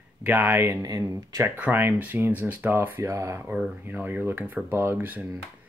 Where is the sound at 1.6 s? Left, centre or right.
Right.